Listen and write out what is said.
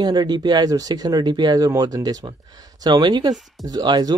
300 DPIs or 600 DPIs or more than this one. So now when you can I zoom